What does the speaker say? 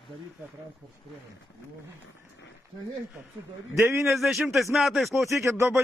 Daryt tą transporto priemonę. 90 metais, klausykit, dabar.